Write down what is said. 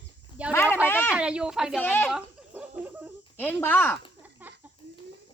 เดี๋ยว ข่อยกับเจ้าจะอยู่ฝั่งเดียวกันบ่ เก่งบ่